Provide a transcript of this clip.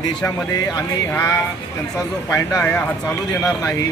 देशामध्ये आम्ही हा त्यांचा जो पायंडा आहे हा चालू देणार नाही.